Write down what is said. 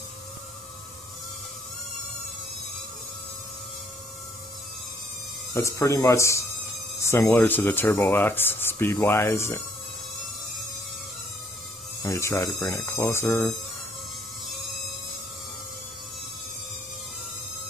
That's pretty much similar to the TurboX speed-wise. Let me try to bring it closer.